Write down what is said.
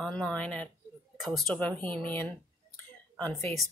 Online at Coastal Bohemian on Facebook.